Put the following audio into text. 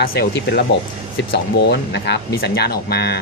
าร์เซลล์ที่เป็นระบบ 12 โวลต์นะครับ มีสัญญาณออกมา